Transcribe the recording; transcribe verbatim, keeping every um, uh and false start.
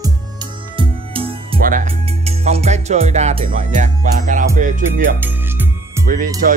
Quá đã. Phong cách chơi đa thể loại nhạc và karaoke chuyên nghiệp. Quý vị chơi.